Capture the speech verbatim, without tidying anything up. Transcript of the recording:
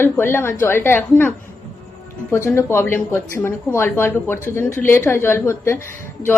ভরলাম, আর জলটা এখন না প্রচণ্ড প্রবলেম করছে, মানে খুব অল্প অল্প পড়ছে, জন্য একটু লেট হয় জল ভরতে। জল।